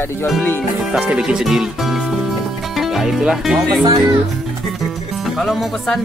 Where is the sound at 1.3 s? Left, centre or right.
Centre.